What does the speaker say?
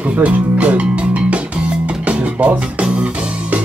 To jest bas.